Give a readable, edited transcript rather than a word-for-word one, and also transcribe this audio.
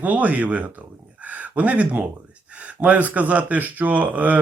Технології виготовлення, вони відмовились. Маю сказати, що